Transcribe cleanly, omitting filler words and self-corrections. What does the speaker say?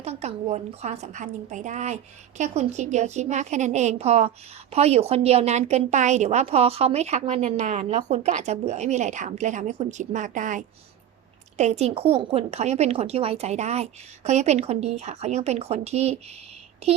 ต้องกังวลความสัมพันธ์ยังไปได้ แค่คุณคิดเยอะคิดมากแค่นั้นเอง พออยู่คนเดียวนานเกินไปหรือว่าพอเขาไม่ทักมานานๆ แล้วคุณก็อาจจะเบื่อไม่มีอะไรทำเลยทำให้คุณคิดมากได้ แต่จริงๆคู่ของคุณเขายังเป็นคนที่ไว้ใจได้ เขายังเป็นคนดีค่ะ เขายังเป็นคนที่